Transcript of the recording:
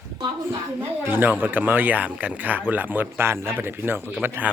พี่น้องเพิ่นก็มายามกันค่ะพุ่นละเมิดบ้านแล้วบัดนี้พี่น้องเพิ่นก็มาถาม